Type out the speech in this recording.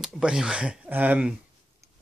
But anyway,